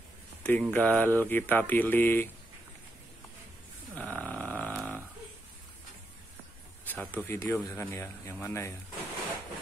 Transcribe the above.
Tinggal kita pilih satu video misalkan ya, yang mana ya.